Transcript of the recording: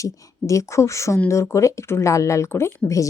দিয়ে খুব সুন্দর করে একটু লাল লাল করে ভেজে।